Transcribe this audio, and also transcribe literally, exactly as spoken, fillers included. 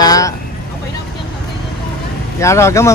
Dạ. Dạ rồi, cảm ơn.